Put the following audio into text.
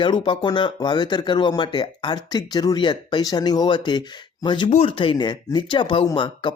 શિયાળુ પાકોના વાવેતર કરવા માટે આર્થિક જરૂરિયાત પૈસાની હોવાથી મજબૂર થઈને નીચા ભાવમાં.